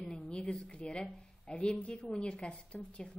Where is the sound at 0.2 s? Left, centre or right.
Centre.